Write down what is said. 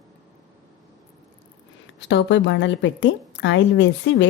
Stove పై బాణలు పెట్టి oil వేసి.